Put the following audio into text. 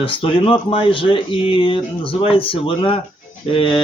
Сторінок майже, і називається вона.